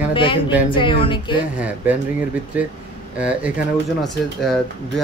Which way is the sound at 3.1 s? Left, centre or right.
Centre.